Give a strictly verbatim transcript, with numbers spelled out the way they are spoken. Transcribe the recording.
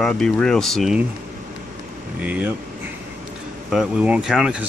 Be real soon. Yep. But we won't count it because